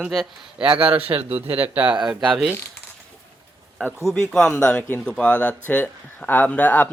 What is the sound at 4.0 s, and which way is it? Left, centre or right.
Speech, centre.